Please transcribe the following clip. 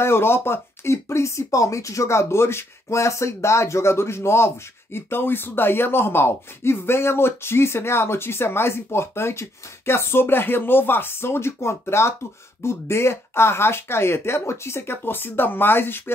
Europa e principalmente jogadores com essa idade, jogadores novos. Então isso daí é normal. E vem a notícia, né? A notícia mais importante, que é sobre a renovação de contrato do De Arrascaeta. É a notícia que a torcida mais esperava.